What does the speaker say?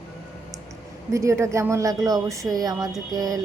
ভিডিওটা কেমন লাগলো অবশ্যই আমাদেরকে।